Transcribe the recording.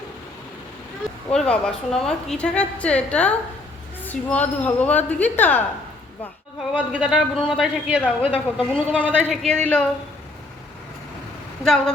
ওরে বাবা, সোনামা কি ঠেকাচ্ছে এটা? শ্রীমদ্ ভগবদ গীতা। বাহ, ভগবদ গীতাটা বুনুর মাথায় ঠেকিয়ে দাও। ওই দেখো তো, বুনু তোমার মাথায় ঠেকিয়ে দিল। যাও।